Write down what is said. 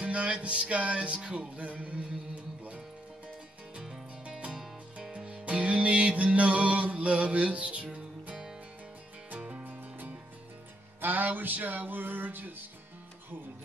Tonight the sky is cold and black. You need to know that love is true. I wish I were just holding.